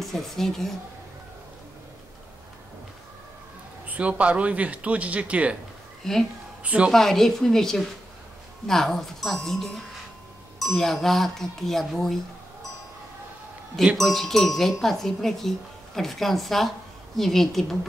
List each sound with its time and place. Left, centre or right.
0.0 s speech: centre
3.8 s speech: centre
6.0 s speech: centre
6.6 s speech: centre
6.9 s speech: centre
10.7 s speech: centre
13.9 s speech: centre